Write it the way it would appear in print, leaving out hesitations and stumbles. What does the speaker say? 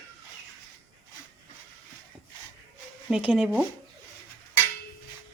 মেখে নেব।